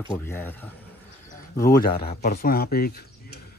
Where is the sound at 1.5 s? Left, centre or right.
Left.